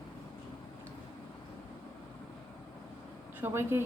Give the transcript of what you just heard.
সবাইকে।